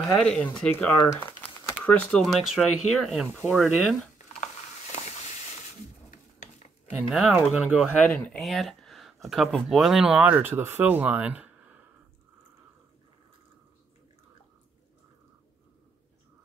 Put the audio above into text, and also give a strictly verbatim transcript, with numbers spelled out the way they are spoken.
Ahead and take our crystal mix right here and pour it in. And now we're gonna go ahead and add a cup of boiling water to the fill line.